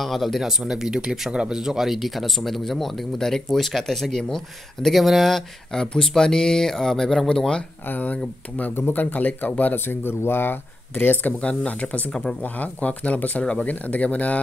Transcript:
Anga da·alde na·simangna video clips-rangko ra·bajajok aro edit ka·na somoi dongjamo. Indakeming direct voice ka·ataisa game-o. Indakemina Pushpani maibarangba donga. Gimikan collect ka·oba na·simang rua, dress gimikan 100% confirm ong·aha. Uko knalamba salo ra·bagen. Indakemina.